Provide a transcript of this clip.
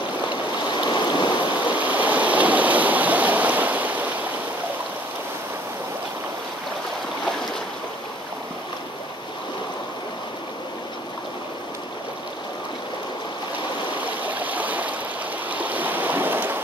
(no speech)